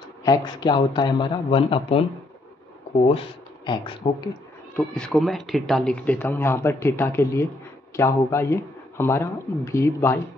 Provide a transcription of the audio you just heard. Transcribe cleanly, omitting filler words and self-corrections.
X क्या होता है हमारा 1 upon cos x. Okay, तो इसको मैं थीटा लिख देता हूँ। यहाँ पर थीटा के लिए क्या होगा, ये हमारा b by.